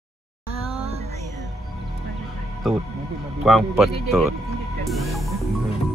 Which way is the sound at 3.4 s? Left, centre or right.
Centre.